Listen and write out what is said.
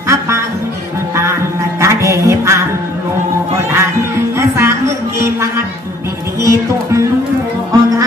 Apangtan kade panglola sa kita dito.